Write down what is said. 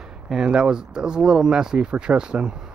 And that was a little messy for Tristan.